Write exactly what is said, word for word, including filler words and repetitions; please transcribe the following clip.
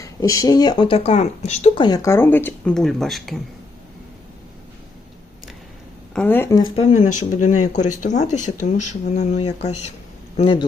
І ще є отака штука, яка робить бульбашки. Але не впевнена, що буду нею користуватися, тому що вона, ну, якась не дуже.